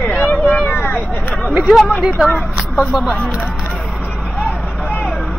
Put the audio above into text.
Medyo mo dito, pagbaba nila.